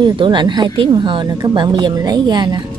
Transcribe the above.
Tủ lạnh 2 tiếng đồng hồ nè các bạn, bây giờ mình lấy ra nè.